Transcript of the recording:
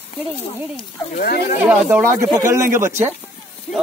या दौड़ा के पकड़ लेंगे बच्चे।